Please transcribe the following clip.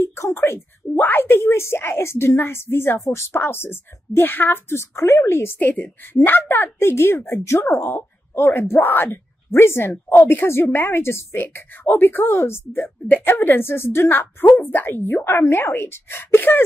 Concrete. Why the USCIS denies visa for spouses? They have to clearly state it. Not that they give a general or a broad reason, oh, because your marriage is fake, or because the evidences do not prove that you are married. Because